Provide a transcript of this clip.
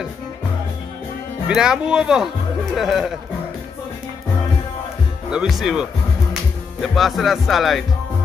We now move over. Let me see. The pastor that salad.